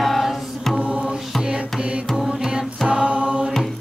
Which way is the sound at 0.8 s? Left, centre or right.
Right.